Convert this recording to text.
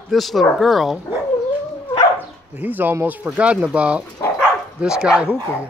This little girl, he's almost forgotten about this guy Hooka here.